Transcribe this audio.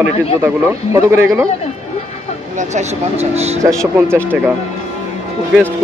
কোয়ালিটির জুতাগুলো কত করে এগুলো? 450। 450 টাকা। খুব বেস্ট।